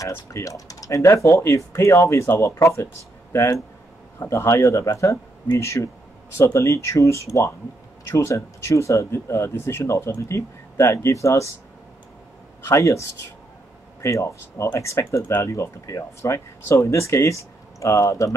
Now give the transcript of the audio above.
As payoff. And therefore, if payoff is our profits, then the higher the better. We should certainly choose a decision alternative that gives us highest payoffs or expected value of the payoffs, right? So in this case, the